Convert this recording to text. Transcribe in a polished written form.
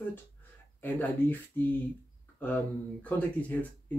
it, and I leave the contact details in